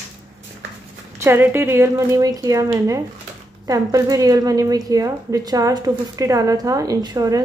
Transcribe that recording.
Charity real money में किया मैंने, टेम्पल भी रियल मनी में किया, रिचार्ज 250 डाला था, इंश्योरेंस।